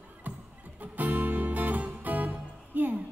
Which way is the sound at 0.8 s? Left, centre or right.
Right.